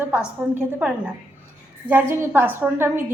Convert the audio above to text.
পাঁচফোড়ন খেতে পারে না, যার জন্য পাঁচফোড়নটা আমি।